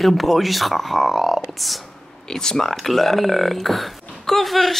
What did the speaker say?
Broodjes gehaald. Eet smakelijk. Koffer.